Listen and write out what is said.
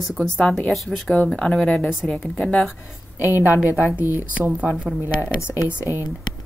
'n konstante eerste verskil, met ander woorde, dis rekenkundig. En dan weet ek die som van formule is Sn.